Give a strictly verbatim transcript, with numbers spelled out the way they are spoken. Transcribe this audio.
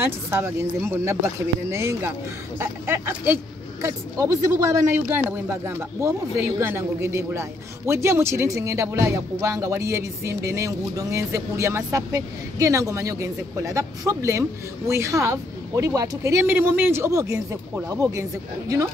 Nti saabagenze mu bonna bakebera, naye nga eh, eh, eh, kati obuzibu bw'Abannayuganda bwe mbagamba, bw'oba ova e Uganda ng'ogenda e Bulaaya, wejjemu kiri nti ngenda Bulaaya kubanga waliyo ebizimbe n'enguudo, ngenze kulya masape. Genda ng'omanyi ogenze kukola. The problem we have, oli bw'atuuka eri emirimu mingi, oba ogenze kukola oba ogenze you know.